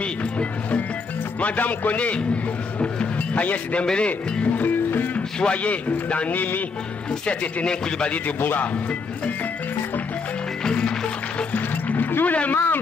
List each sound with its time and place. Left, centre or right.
0.0 s music: left
1.4 s a man's voice: left
2.8 s music: left
3.8 s a man's voice: left
4.6 s music: left
5.4 s a man's voice: left
7.2 s a man's voice: left
8.4 s a man's voice: left
10.6 s music: centre
11.5 s a sound: left
12.5 s a man's voice: left